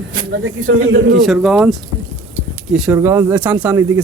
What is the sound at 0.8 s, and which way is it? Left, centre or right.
Speech, right.